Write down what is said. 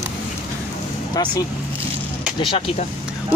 Tá sim. Deixar aqui, tá?